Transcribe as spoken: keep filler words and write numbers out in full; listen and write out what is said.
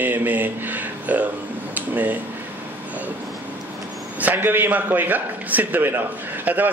මේ මේ සැඟවීමක් වගේ එකක් සිද්ධ වෙනවා. ඇත්ත.